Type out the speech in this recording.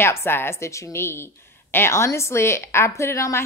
Cap size that you need. And honestly, I put it on my